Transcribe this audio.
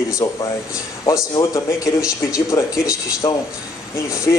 Ó Pai. Ó Senhor, também queremos te pedir por aqueles que estão enfermos.